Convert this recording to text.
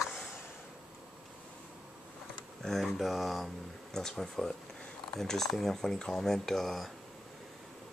And that's my foot. Interesting and funny comment.